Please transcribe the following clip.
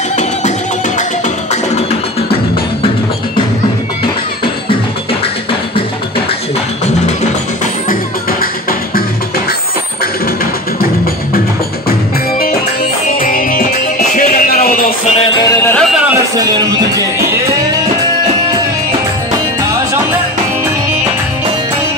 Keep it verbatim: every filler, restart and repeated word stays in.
Şöyle havada olsun eller eller hep beraber söyleyelim bu türküyü. Yeah.